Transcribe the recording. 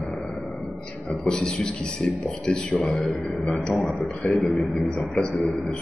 Un processus qui s'est porté sur 20 ans à peu près de mise en place de